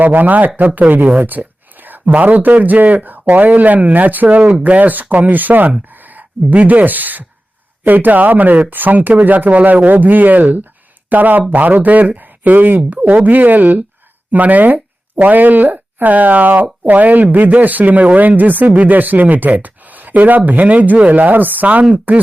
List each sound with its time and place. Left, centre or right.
0.0 s speech: right